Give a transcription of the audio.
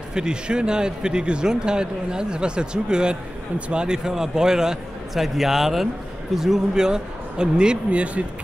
Für die Schönheit, für die Gesundheit und alles, was dazugehört. Und zwar die Firma Beurer. Seit Jahren besuchen wir. Und neben mir steht